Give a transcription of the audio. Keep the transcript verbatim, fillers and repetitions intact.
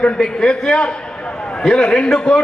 కేసీఆర్ ఇలా రెండు కోట్లు.